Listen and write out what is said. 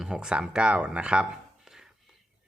1639 นะครับ